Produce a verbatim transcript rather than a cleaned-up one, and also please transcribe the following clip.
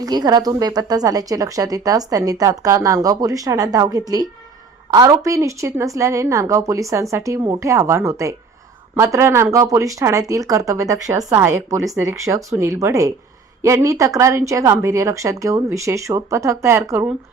मुलगी घरातून बेपत्ता झाल्याचे लक्षात येताच त्यांनी तात्काळ नांदगाव पोलीस ठाण्यात धाव घेतली. आरोपी निश्चित नसल्याने नांदगाव पोलिसांसाठी मोठे आव्हान होते. मात्र नांदगाव पोलीस ठाण्यातील कर्तव्यदक्ष सहाय्यक पोलीस निरीक्षक सुनील बढे यांनी तक्रारींचे गांभीर्य लक्षात घेऊन विशेष शोध पथक तयार करून.